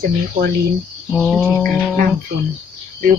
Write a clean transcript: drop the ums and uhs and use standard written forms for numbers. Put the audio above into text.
จะมีคลอรีน โอ้ มันสิกัดน้ำฝน หรือ